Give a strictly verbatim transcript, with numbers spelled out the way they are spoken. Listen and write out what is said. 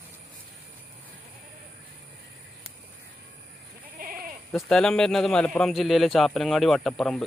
ഇത് സ്ഥലം വരുന്നത് മലപ്പുറം ജില്ലയിലെ ചാപ്പനങ്ങാടി വട്ടപ്പറമ്പ്.